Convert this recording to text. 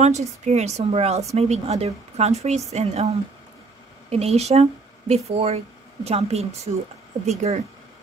Want to experience somewhere else, maybe other countries in Asia before jumping to a bigger.